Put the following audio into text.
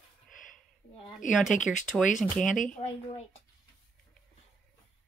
Yeah. You want to take your toys and candy? Wait, wait.